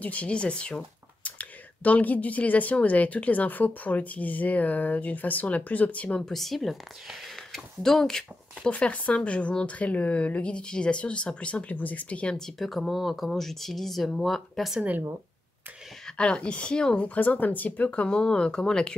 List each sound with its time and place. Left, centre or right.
0.0 s speech: left
6.0 s speech: centre
6.3 s speech: centre
8.6 s speech: left
11.7 s speech: left
12.4 s speech: centre
16.2 s speech: left
17.0 s speech: left